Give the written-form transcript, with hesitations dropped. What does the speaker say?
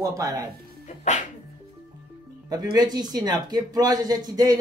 Parada. Mas primeiro eu te ensinar, porque prosa eu já te dei, né?